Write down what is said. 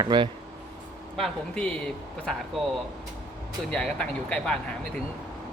เลย บ้านผมที่ปราสาทก็ ส่วนใหญ่ก็ตั้งอยู่ใกล้บ้านห่างไม่ถึง